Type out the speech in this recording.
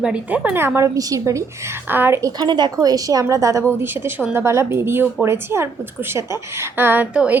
বাড়িতে, মানে আমারও পিসির বাড়ি। আর এখানে দেখো এসে আমরা দাদা বৌদির সাথে সন্ধ্যাবেলা বেরিয়েও পড়েছি আর পুচকুর সাথে। তো।